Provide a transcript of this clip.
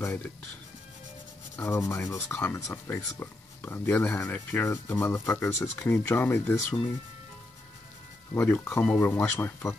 Invited. I don't mind those comments on Facebook. But on the other hand, if you're the motherfucker that says, can you draw me this for me? How about you come over and wash my fucking